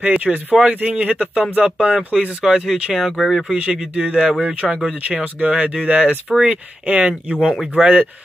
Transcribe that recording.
Patriots. Before I continue, hit the thumbs up button. Please subscribe to the channel. Greatly appreciate if you do that. We're trying to go to the channel, so go ahead and do that. It's free, and you won't regret it.